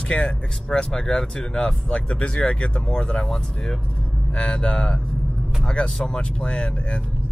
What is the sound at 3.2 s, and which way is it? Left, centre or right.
Speech, centre.